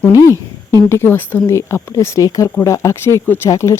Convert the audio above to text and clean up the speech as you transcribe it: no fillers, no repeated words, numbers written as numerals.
ఇంటికి వస్తుంది. అప్పుడే శ్రీకర్ కూడా అక్షయ్కు చాక్లెట్స్.